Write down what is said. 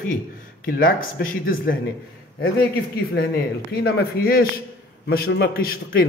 فيه كل l'axe باش يدز لهنا. هذا كيف كيف لهنا لقينا ما فيهاش، مش ما لقيش، لقينا.